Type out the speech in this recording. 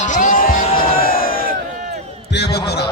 সংস্থান হবে না। প্রিয় বন্ধুরা।